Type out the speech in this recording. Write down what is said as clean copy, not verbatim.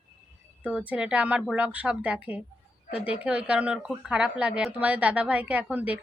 তো ছেলেটা আমার ব্লগ সব দেখে, তো দেখে ওই কারণে ওর খুব খারাপ লাগে। তোমাদের দাদাভাইকে এখন।